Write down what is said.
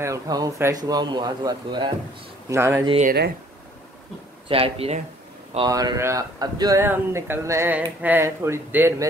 मैं उठा हूँ, फ्रेश हुआ हूँ, मुँह हाथ वाथ धोया, नाना जी ये रहे, चाय पी रहे हैं। और अब जो है हम निकल रहे हैं थोड़ी देर में।